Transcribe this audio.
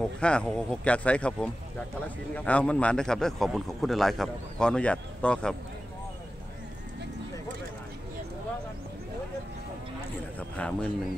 65666 จากไสครับผม จากกาฬสินธุ์ครับ เอามันหมานนะครับเด้อ ขอบคุณ ขอบคุณหลายๆ ครับ ขออนุญาตต่อครับ นี่นะครับ 51,000